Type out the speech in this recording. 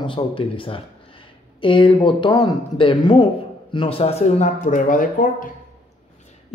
A utilizar. El botón de Move nos hace una prueba de corte.